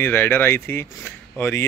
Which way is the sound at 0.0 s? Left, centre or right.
Left.